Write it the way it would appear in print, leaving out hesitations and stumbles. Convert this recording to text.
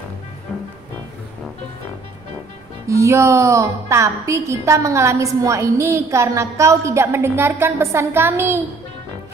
Yo, tapi kita mengalami semua ini karena kau tidak mendengarkan pesan kami.